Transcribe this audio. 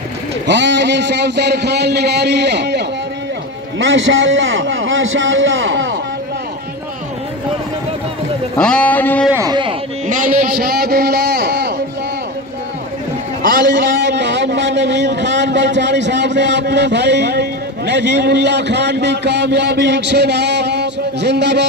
हाँ जी सफदर खान लिगारी, माशाअल्लाह माशाअल्लाह। हाँ जी मलिक शादुल्लाह आली जनाब मोहम्मद नवीद खान बलचानी साहब ने अपने भाई नजीबुल्लाह खान की कामयाबी एक नाम जिंदाबाद।